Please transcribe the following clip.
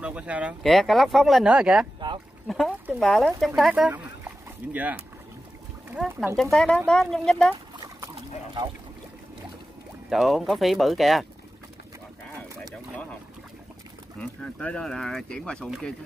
Đâu có sao đâu. Kìa, cá lóc phóng lên nữa rồi kìa. Đâu? Đó, trên bờ đó, chân tác đó. Dính chưa? Đó, nằm chân tác đó, đó, nhúc nhích đó. Trời ơi, có phi bự kìa. Cá rồi, để chống nó không? Tới đó là chuyển qua xuồng kia.